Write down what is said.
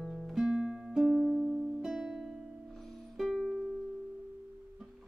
(no speech)